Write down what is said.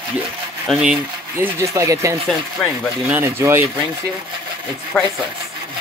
I mean, this is just like a 10-cent spring, but the amount of joy it brings you, it's priceless.